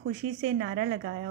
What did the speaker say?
खुशी से नारा लगाया।